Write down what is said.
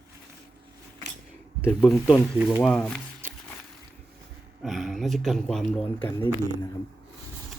แต่เบื้องต้นคือแบบว่า น่าจะกันความร้อนกันได้ดีนะครับ